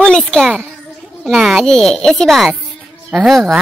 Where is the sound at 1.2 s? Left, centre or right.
Centre.